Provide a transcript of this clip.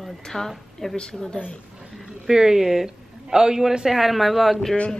On top every single day. Period. Oh, you want to say hi to my vlog, Drew?